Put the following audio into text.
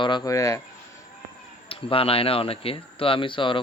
করে বানায় না অনেকে, তো আমি চওড়া।